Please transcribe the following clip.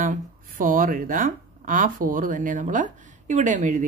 4 എഴുതാം. ആ 4 തന്നെ നമ്മൾ ഇവിടെയും എഴുതി.